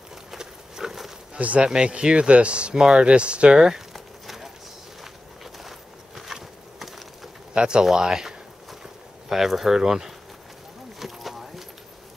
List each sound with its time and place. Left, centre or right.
0.1 s horse: centre
1.6 s speech: right
2.7 s speech: centre
3.9 s a sound: centre
5.0 s walk: centre
7.5 s speech: right
11.0 s clip-clop: centre